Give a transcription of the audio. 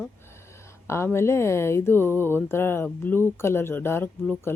ಆಮೇಲೆ ಇದು ಒಂಥರ blue colour, dark blue colour.